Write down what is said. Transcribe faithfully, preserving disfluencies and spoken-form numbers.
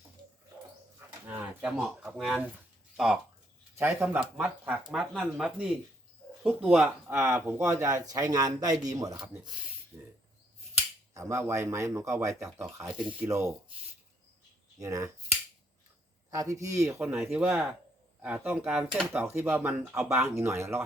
อ่าจะเหมาะกับงานตอกใช้สำหรับมัดผักมัดนั่นมัดนี่ ทุกตัวอ่าผมก็จะใช้งานได้ดีหมดนะครับเนี่ย ถามว่าไวไหมมันก็ไวจากตอกขายเป็นกิโล เนี่ยนะ ถ้าพี่ๆคนไหนที่ว่าอ่าต้องการเส้นตอกที่ว่ามันเอาบางอีกหน่อยเรา